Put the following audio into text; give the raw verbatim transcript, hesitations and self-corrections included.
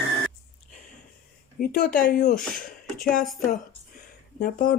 I tutaj już ciasto na